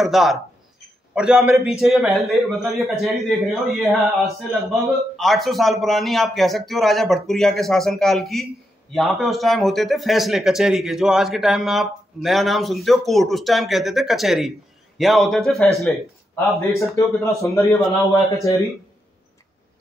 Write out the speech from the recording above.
सरदार। और जो आप मेरे पीछे ये महल मतलब ये कचहरी देख रहे हो, ये है आज से लगभग 800 साल पुरानी, आप कह सकते हो राजा भरतपुरिया के शासनकाल की। यहाँ पे उस टाइम होते थे फैसले कचहरी के, जो आज के टाइम में आप नया नाम सुनते हो कोर्ट, उस टाइम कहते थे कचहरी। यहाँ होते थे फैसले। आप देख सकते हो कितना सुंदर ये बना हुआ है कचहरी।